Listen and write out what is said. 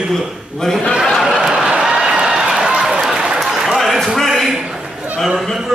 Wood. All right, it's ready. Remember.